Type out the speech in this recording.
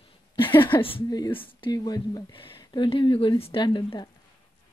It's too much, man. Don't tell me you're going to stand on that.